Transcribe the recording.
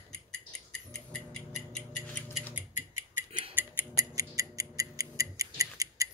(no speech)